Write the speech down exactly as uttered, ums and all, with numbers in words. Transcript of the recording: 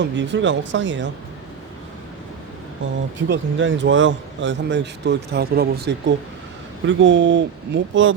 미술관 옥상이에요. 어, view가 굉장히 좋아요. 아, 삼백육십 도 이렇게 다 돌아볼 수 있고, 그리고 무엇보다도.